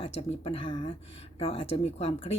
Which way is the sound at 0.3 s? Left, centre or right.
Centre.